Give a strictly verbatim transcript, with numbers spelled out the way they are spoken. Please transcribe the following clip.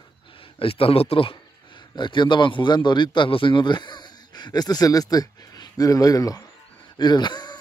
Ahí está el otro. Aquí andaban jugando ahorita, los encontré. Este es el este. Mírenlo, mírenlo. Mírenlo.